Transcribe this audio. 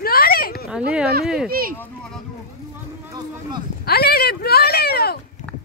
Allez, allez. Allez les bleus, allez là.